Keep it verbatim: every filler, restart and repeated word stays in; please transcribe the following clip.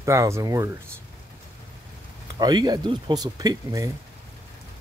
Thousand words. All you gotta do is post a pic, man.